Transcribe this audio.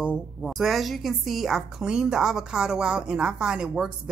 wrong. So as you can see, I've cleaned the avocado out, and I find it works